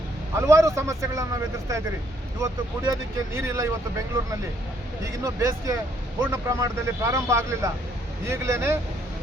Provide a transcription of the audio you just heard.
ಹಲವಾರು ಸಮಸ್ಯೆಗಳನ್ನು ನಾವು ಎದುರಿಸ್ತಾ ಇದ್ದೀರಿ. ಇವತ್ತು ಕುಡಿಯೋದಕ್ಕೆ ನೀರಿಲ್ಲ ಇವತ್ತು ಬೆಂಗಳೂರಿನಲ್ಲಿ. ಈಗಿನ್ನೂ ಬೇಸಿಗೆ ಪೂರ್ಣ ಪ್ರಮಾಣದಲ್ಲಿ ಪ್ರಾರಂಭ ಆಗಲಿಲ್ಲ, ಈಗಲೇ.